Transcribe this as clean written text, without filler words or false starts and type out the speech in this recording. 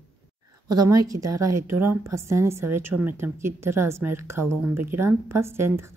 Одамое ки дар раҳи дуранд, постоянно советшон метавам, ки ду размер калон бигиранд. Постоянно.